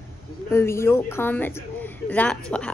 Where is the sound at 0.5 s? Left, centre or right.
Centre.